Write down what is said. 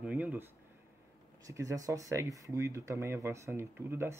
No Windows, se quiser só segue fluido também, avançando em tudo, dá.